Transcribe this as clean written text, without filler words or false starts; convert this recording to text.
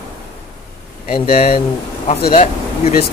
And then after that, you just